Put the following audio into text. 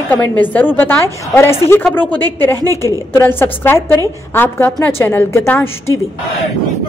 Comment में जरूर बताएं और ऐसी ही खबरों को देखते रहने के लिए तुरंत सब्सक्राइब करें आपका अपना चैनल गीतांश टीवी।